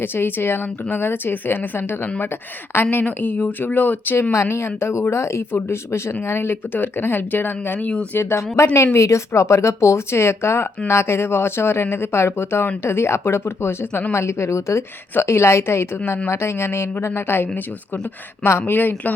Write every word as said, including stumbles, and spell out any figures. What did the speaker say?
చెయ్యి, చేయాలనుకున్నావు కదా చేసేయి అనేసి అంటారనమాట. అండ్ నేను ఈ యూట్యూబ్లో వచ్చే మనీ అంతా కూడా ఈ ఫుడ్ డిస్ట్రిబ్యూషన్ గానీ, లేకపోతే ఎవరికైనా హెల్ప్ చేయడానికి గానీ యూజ్ చేద్దాము. బట్ నేను వీడియోస్ ప్రాపర్గా పోస్ట్ చేయక నాకైతే వాచ్ అవర్ అనేది పడిపోతా ఉంటది. అప్పుడప్పుడు పోస్ట్ చేస్తాను, మళ్ళీ పెరుగుతది. సో, ఇలా అయితే అయితుందనమాట. ఇంక నేను కూడా నా టైంని చూసుకుంటూ మామూలుగా ఇంట్లో.